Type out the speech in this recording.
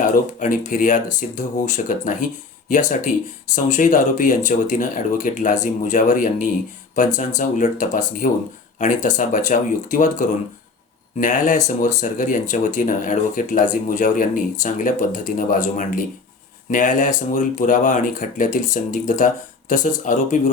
आरोप आणि फिर्याद सिद्ध होऊ शकत नाही. यासाठी संशयित आरोपी यांच्या वतीनं ॲडव्होकेट लाझिम मुजावर यांनी पंचांचा उलट तपास घेऊन आणि तसा बचाव युक्तिवाद करून न्यायालयासमोर सरगर यांच्या वतीनं ॲडव्होकेट लाझिम मुजावर यांनी चांगल्या पद्धतीनं बाजू मांडली. न्यायालयासमोरील पुरावा आणि खटल्यातील संदिग्धता तसंच आरोपी.